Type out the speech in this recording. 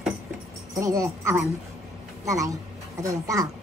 这里是阿环，再来，我就刚好。